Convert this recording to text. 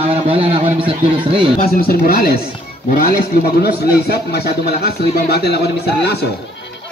Ang bola na ako ni Mr. Julius Reyes. Pass ni Mr. Morales. Morales lumagunos, lays up, masyado malakas. Rebound battle ako ni Mr. Lasso.